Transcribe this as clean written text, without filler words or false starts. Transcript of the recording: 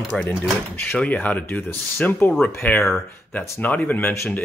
Right into it and show you how to do this simple repair that's not even mentioned.